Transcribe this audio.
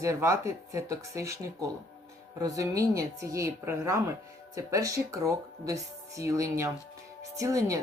Зірвати це токсичне коло. Розуміння цієї програми – це перший крок до зцілення. Зцілення.